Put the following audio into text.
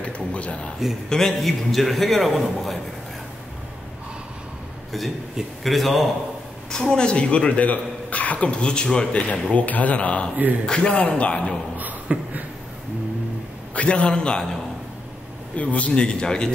이렇게 돈 거잖아. 예. 그러면 이 문제를 해결하고 넘어가야 되는 거야. 그지? 예. 그래서 풀온에서 이거를 내가 가끔 도수치료할 때 그냥 이렇게 하잖아. 예. 그냥 하는 거 아니야. 그냥 하는 거 아니야. 이게 무슨 얘기인지 알겠지?